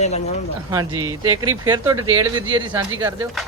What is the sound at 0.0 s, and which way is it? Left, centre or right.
Speech, left.